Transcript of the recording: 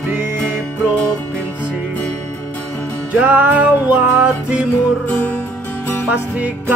Di Provinsi Jawa Timur pasti.